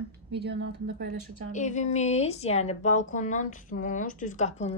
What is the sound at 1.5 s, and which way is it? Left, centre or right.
Speech, centre.